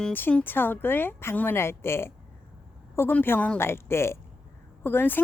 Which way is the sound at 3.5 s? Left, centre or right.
Left.